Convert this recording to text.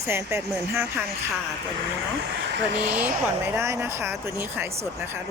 185,000ค่ะตัวนี้เนาะตัวนี้ผ่อนไม่ได้นะคะ ตัวนี้ขายสดนะคะ